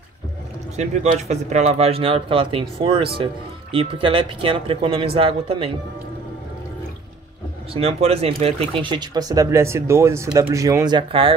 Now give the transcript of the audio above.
Sempre gosto de fazer para lavagem nela porque ela tem força e porque ela é pequena para economizar água também. Senão, por exemplo, eu ia ter que encher tipo a CWS 12, CWG 11, a